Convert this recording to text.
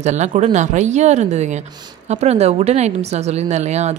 இதெல்லாம் கூட நிறையா இருந்ததுங்க. அப்புறம் அந்த உடன் ஐட்டம்ஸ் நான் சொல்லியிருந்தேன் இல்லையா?